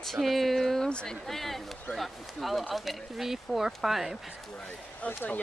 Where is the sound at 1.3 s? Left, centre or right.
Centre.